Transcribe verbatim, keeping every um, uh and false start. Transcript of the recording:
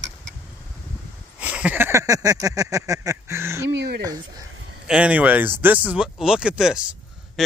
Emu it is. Anyways, this is what, look at this.